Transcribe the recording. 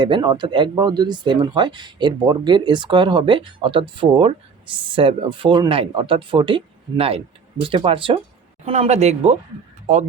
অর্থাৎ এক বাহু যদি 7 হয়, এর বর্গের স্কোয়ার হবে অর্থাৎ 4 7 4 9, অর্থাৎ 49। বুঝতে পারছো? এখন আমরা দেখব।